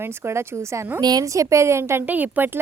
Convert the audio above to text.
కూడా చూశాను. నేను చెప్పేది ఏంటంటే ఇప్పట్లో.